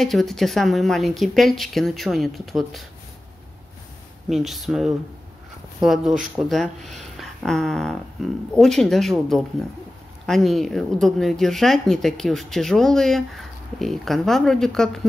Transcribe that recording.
Вот эти самые маленькие пяльчики, ну что они тут вот меньше с мою ладошку, да, очень даже удобно. Они удобно их держать, не такие уж тяжелые, и канва вроде как